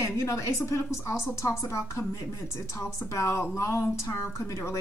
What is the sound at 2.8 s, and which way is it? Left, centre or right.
A woman's voice, left.